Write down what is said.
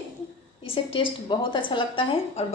इसे टेस्ट बहुत अच्छा लगता है और।